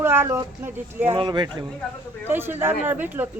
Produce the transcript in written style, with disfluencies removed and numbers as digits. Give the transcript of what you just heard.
आलो नदीतल्या. कोणाला भेटले मग? तहसीलदारांना भेटलो.